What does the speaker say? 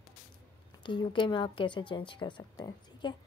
कि यूके में आप कैसे चेंज कर सकते हैं, ठीक है।